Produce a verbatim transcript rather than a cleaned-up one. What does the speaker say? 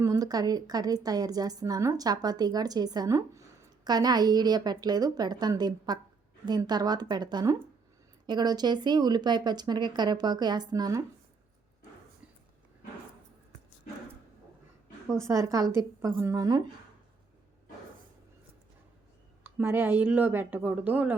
ముందు curry curry తయారు చేస్తున్నాను. చపాతీ కూడా చేశాను, కానీ ఆ వీడియో పెట్టలేదు, పెడతాను దీని పక్ దీని తర్వాత పెడతాను. ఇక్కడ వచ్చేసి ఉల్లిపాయ, పచ్చిమిరపకాయ, కరివేపాకు వేస్తున్నాను. ఒకసారి కలతిప్పుకున్నాను. మరి ఐల్లో పెట్టకూడదు.